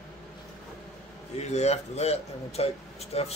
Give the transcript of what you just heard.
Usually after that, then we'll take stuff.